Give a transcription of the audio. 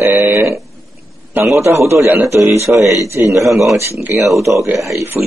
嗱，我覺得好多人咧對所謂即係香港嘅前景有好多嘅係灰。